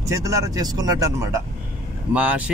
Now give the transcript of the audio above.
చేతులారా చేసుకున్నట్టు అనమాట. మా.